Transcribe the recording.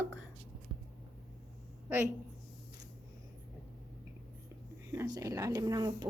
Ay. Nasa ilalim ng upo.